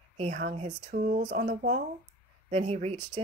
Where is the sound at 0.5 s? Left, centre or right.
Right.